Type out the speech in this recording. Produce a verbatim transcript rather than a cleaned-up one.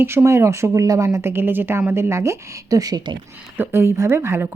অনেক সময় রসগোল্লা বানাতে গেলে যেটা আমাদের লাগে, তো সেটাই। তো এইভাবে ভালো।